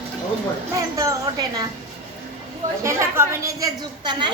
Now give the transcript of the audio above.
দেখেন তো ওঠে না। সেটা কবে নিয়ে যে যুক্তা নাই।